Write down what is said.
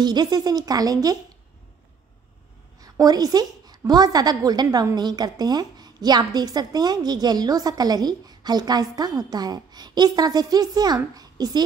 धीरे से इसे निकालेंगे और इसे बहुत ज़्यादा गोल्डन ब्राउन नहीं करते हैं। ये आप देख सकते हैं, ये येलो सा कलर ही हल्का इसका होता है। इस तरह से फिर से हम इसे।